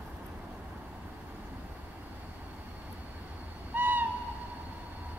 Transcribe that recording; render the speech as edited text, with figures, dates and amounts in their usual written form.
(no speech)